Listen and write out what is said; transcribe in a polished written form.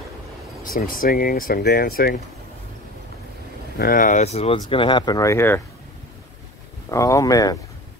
Some singing, some dancing. Yeah, this is what's gonna happen right here. Oh man.